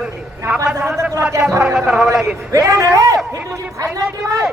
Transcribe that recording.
नापास झाला तर तुला त्याच वर्गात राहावं लागेल. वेळ नव्हे, ही तुझी फायनल टीम आहे.